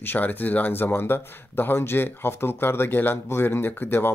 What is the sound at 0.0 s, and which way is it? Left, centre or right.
Speech, left.